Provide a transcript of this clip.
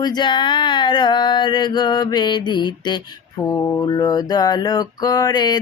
পূজার অর্ঘ্য বেদিতে ফুল দল করে।